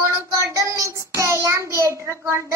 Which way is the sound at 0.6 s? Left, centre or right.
Right.